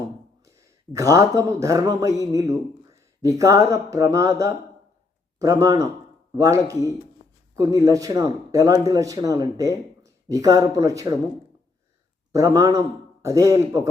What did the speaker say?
ఘాతము ధర్మమై నిలు వికార ప్రమాద ప్రమాణం. వాళ్ళకి కొన్ని లక్షణాలు. ఎలాంటి లక్షణాలంటే వికారపు లక్షణము, ప్రమాణం, అదే ఒక.